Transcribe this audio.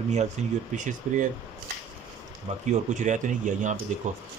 Me also in your precious prayer. बाकी और कुछ रह तो नहीं गया यहाँ पे देखो।